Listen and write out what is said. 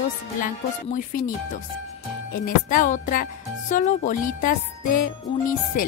Blancos muy finitos. En esta otra, solo bolitas de unicel.